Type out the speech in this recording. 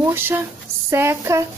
Murcha, seca.